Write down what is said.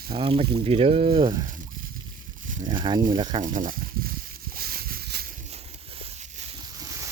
เอามากินพี่เด้อ อาหารมื้อละครั้งเท่านั้น